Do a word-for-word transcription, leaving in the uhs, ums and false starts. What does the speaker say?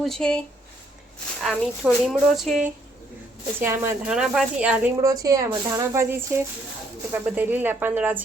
છે, આ મીઠો લીમડો છે, પછી આમાં ધાણા ભાજી, આ લીમડો છે, આમાં ધાણા ભાજી છે, બધા લીલા પાંદડા છે.